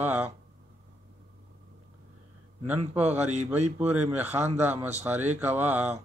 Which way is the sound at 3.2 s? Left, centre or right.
Right.